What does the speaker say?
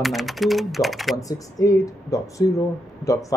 192.168.0.5.